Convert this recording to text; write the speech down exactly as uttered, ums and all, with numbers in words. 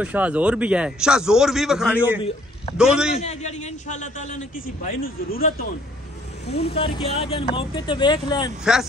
शाहजोर भी है। शाहजोर भी वखानी है। दो। जेड़ियां इंशाअल्लाह ताला ने किसी भाई नु जरूरत होन, फोन करके आ जान, मौके ते वेख लैन।